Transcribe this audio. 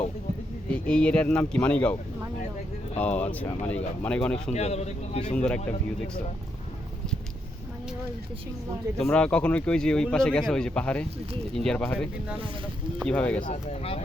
এই এরিয়ার নাম কি? মানিগাঁও? ও আচ্ছা, মানিগাঁও। মানিগাঁও অনেক সুন্দর, কি সুন্দর একটা ভিউ দেখছো। তোমরা কখনো কি ওই যে ওই পাশে গেছো, ওই যে পাহাড়ে, ইন্ডিয়ার পাহাড়ে? কিভাবে গেছো?